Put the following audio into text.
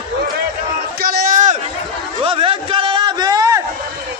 ओ भेद करेला भेद।